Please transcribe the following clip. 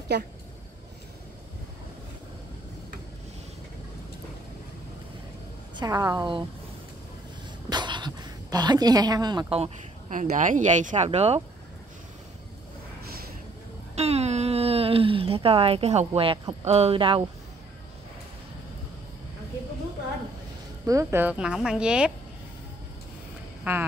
Cho. Sao bỏ nhang mà còn để vậy sao đốt? Để coi cái hộp quẹt, hộp ơ đâu. Bước được mà không mang dép. À.